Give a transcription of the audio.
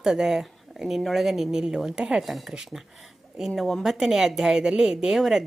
ನಿನ್ನೊಳಗೆ ನೀನು ನಿಲ್ಲು ಅಂತ ಹೇಳ್ತಾನೆ ಕೃಷ್ಣ. ಇನ್ನು 9ನೇ ಅಧ್ಯಾಯದಲ್ಲಿ ದೇವರ.